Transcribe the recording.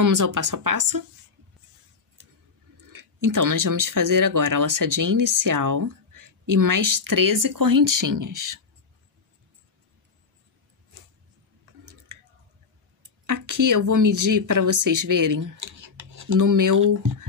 Vamos ao passo a passo? Então, nós vamos fazer agora a laçadinha inicial e mais 13 correntinhas. Aqui eu vou medir para vocês verem no meu